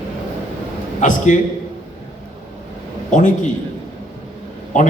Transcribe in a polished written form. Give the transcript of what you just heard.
আজকে অনেকেই অনেক।